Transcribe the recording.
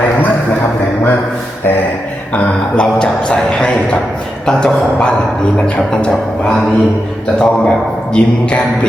รงมากนะครับแรงมาก แต่ เราจับใส่ให้กับท่านเจ้าของบ้านหลังนี้นะครับท่านเจ้าของบ้านนี่จะต้องแบบยิ้มแก้มปริ